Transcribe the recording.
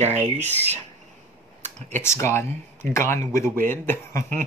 Guys, it's gone. Gone with the wind.